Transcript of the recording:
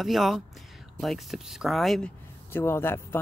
Love y'all. Like, subscribe, do all that fun.